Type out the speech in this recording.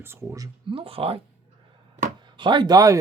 Схоже. Ну, хай. Хай далі.